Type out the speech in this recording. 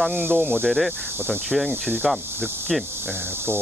코란도 모델의 어떤 주행 질감, 느낌, 또